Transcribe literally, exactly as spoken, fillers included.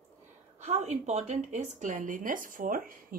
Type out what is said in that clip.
How important is cleanliness for